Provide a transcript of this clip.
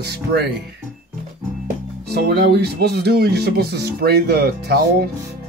Spray. So what you're supposed to do is you're supposed to spray the towel.